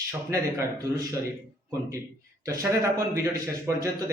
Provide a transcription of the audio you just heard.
স্বপ্নে দেখার দুরূদ শরীফ কোনটি। তো সাথে থাকুন, ভিডিওটি শেষ পর্যন্ত।